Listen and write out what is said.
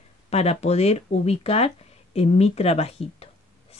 Para poder ubicar en mi trabajito.